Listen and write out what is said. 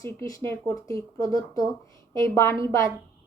শ্রীকৃষ্ণের কর্তৃক প্রদত্ত এই বাণী।